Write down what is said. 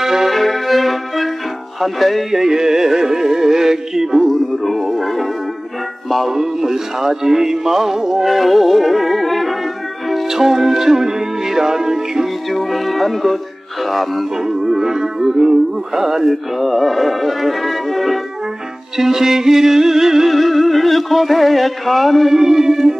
한때의 기분으로 마음을 사지 마오. 청춘이란 귀중한 것 함부로 할까. 진실을 고백하는.